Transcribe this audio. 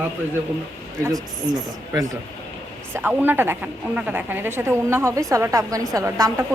এই যে ওড়নাটা, প্যান্টটা। ওড়নাটা দেখান, ওড়নাটা দেখান। এটার সাথে ওড়না হবে, সালোয়ারটা আফগানি সালোয়ার। দামটা।